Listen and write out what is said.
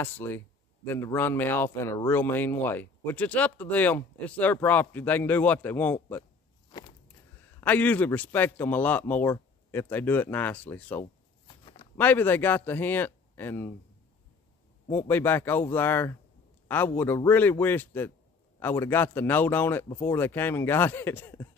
Nicely than to run me off in a real mean way, which it's up to them. It's their property. They can do what they want, but I usually respect them a lot more if they do it nicely. So maybe they got the hint and won't be back over there. I would have really wished that I would have got the note on it before they came and got it.